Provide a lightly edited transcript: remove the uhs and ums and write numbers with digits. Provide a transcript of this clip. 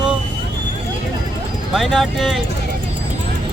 Minority.